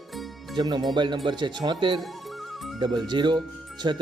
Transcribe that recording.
જેમનો mobile number છે 7600.